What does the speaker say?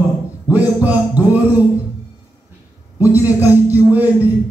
Wekwa goro. Mwingine kahikiweni.